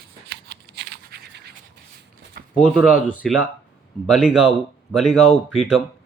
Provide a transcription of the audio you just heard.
పోతురాజు శిల, బలిగావు పీఠం.